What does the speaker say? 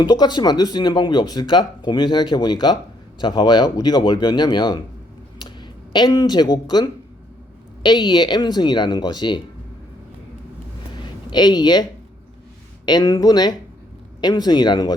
똑같이 만들 수 있는 방법이 없을까? 고민 생각해 보니까 자, 봐봐요. 우리가 뭘 배웠냐면 n제곱근 a의 m승이라는 것이 a의 n분의 m승이라는 거죠.